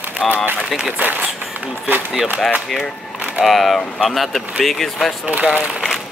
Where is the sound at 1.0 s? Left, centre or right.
Right.